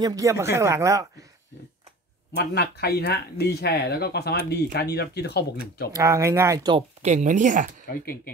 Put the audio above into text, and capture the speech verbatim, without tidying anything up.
เงียบๆมาข้างหลังแล้ว หมัดหนักใครนะฮะดีแชร์แล้วก็ความสามารถดีการนี้รับ critical บวกหนึ่งจบ อ่าง่ายๆ จบเก่งไหมเนี่ย เก่งเก่ง